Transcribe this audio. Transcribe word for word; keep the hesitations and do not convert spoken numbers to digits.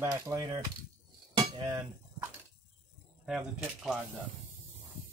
Back later and have the tip clogged up.